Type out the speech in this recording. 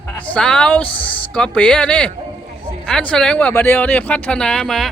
20 กว่าปี๋อันนี้ อันแสดงว่าบ่าเดี่ยวนี่พัฒนามา